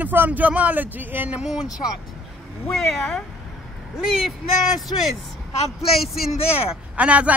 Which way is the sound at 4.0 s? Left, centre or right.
Centre.